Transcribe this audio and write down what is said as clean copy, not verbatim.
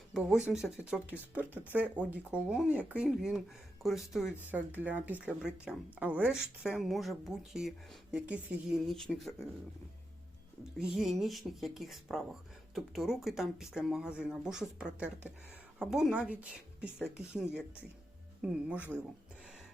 Бо 80% спирту – це одеколон, яким він користується після бриття. Але ж це може бути і якісь гігієнічних яких справах. Тобто руки там після магазину, або щось протерти, або навіть після якихось ін'єкцій. Ну, можливо.